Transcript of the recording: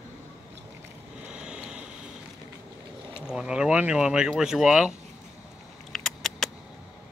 Want another one? You want to make it worth your while?